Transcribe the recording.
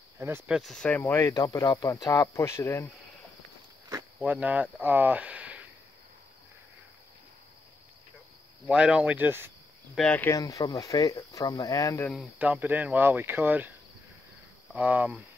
And this pit's the same way. You dump it up on top, push it in, whatnot. Why don't we just back in from the end and dump it in? Well, we could.